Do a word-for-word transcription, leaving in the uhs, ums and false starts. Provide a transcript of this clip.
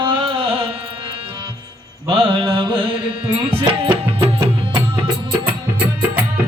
बाळावर तुमचे.